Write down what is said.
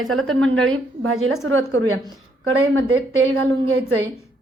चला तर मंडळी, भाजीला सुरुवात करूया. कढईमध्ये तेल घालून घ्यायचं आहे.